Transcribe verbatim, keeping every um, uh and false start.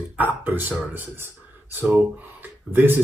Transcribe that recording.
Apple services. So this is.